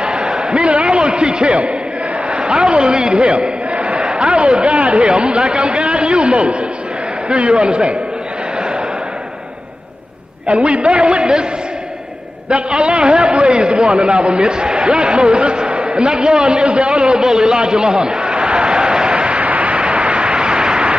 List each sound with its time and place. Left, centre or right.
0.0 s a man's voice: right
10.4 s a man's voice: right
12.4 s a man's voice: right
17.2 s a sound: centre